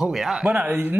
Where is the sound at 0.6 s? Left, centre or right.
Right.